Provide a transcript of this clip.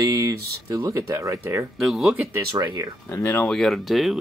Dude, look at that right there. Dude, look at this right here. And then all we gotta do